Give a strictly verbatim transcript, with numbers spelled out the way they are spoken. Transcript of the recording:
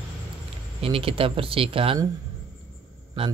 Ini kita bersihkan.